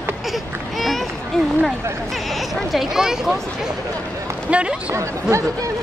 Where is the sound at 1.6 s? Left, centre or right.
Centre.